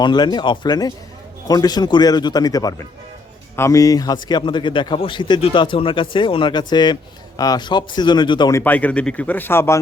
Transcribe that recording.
অনলাইনে, অফলাইনে কন্ডিশন কুরিয়ারও জুতা নিতে পারবেন। আমি আজকে আপনাদেরকে দেখাবো শীতের জুতা আছে ওনার কাছে। ওনার কাছে সব সিজনের জুতা উনি পাইকারিতে বিক্রি করে। সারা।